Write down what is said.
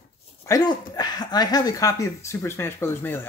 I have a copy of Super Smash Bros. Melee.